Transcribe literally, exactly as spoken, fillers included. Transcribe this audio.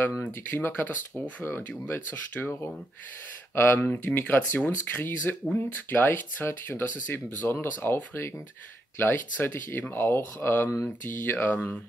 Die Klimakatastrophe und die Umweltzerstörung, ähm, die Migrationskrise und gleichzeitig, und das ist eben besonders aufregend, gleichzeitig eben auch ähm, die ähm,